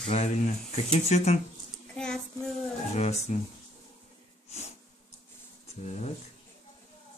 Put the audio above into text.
Правильно. Каким цветом? Красным. Красным. Так.